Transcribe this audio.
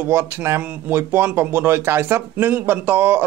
វត្សរ៍ឆ្នាំ1990 និងបន្ត។